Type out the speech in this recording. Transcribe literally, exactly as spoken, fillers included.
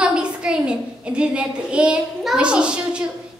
Gonna be screaming, and then at the end, No. when she shoots you,